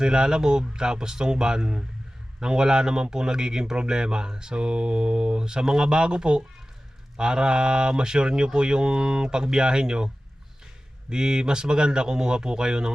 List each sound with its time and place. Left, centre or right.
0.0 s a man's voice: right
11.1 s a man's voice: right